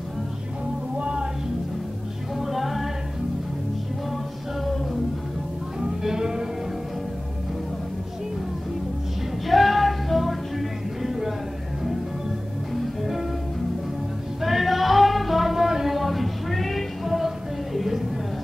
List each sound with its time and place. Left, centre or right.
0.9 s music: right
2.3 s music: centre
5.8 s music: centre
9.5 s music: centre
14.4 s music: centre
15.5 s a sound: centre